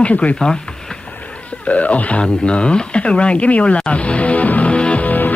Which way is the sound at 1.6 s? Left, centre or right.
Left.